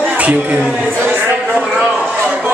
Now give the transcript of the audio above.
Puking.